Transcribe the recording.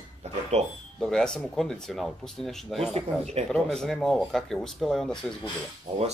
Dakle, to. Dobro, ja sam u kondicionalu, pusti nešto da i ona kaže. Prvo me zanima ovo, kak je uspjela i onda sve izgubila. Ovo je.